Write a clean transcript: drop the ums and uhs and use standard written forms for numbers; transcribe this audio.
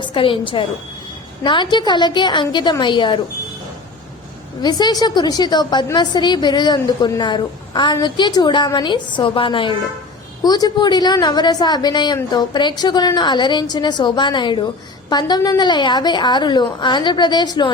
తిరస్కరించారు. నాట్య కళకే అంకితమయ్యారు. విశేష కృషితో పద్మశ్రీ బిరుదందుకున్నారు. ఆ నృత్య చూడామణి శోభానాయుడు. కూచిపూడిలో నవరస అభినయంతో ప్రేక్షకులను అలరించిన శోభానాయుడు 1956లో ఆంధ్రప్రదేశ్లోని